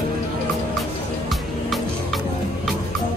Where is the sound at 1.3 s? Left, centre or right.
Centre.